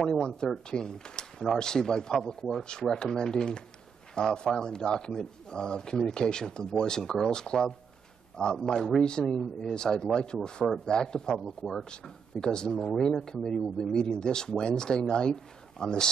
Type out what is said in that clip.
2113, an RC by Public Works recommending filing document of communication with the Boys and Girls Club. My reasoning is I'd like to refer it back to Public Works because the Marina Committee will be meeting this Wednesday night on the